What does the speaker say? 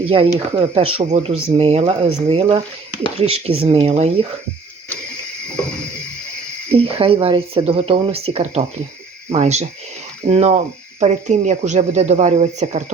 Я їх першу воду змила, злила і трішки змила їх. І хай вариться до готовності картоплі майже. Но перед тим, як вже буде доварюватися картопля,